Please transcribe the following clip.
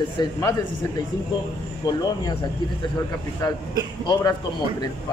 Más de 65 colonias aquí en esta ciudad capital, obras como